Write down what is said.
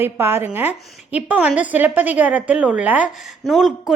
பாருங்க. இப்போ வந்து சிலப்பதிகாரத்தில் உள்ள நூல்.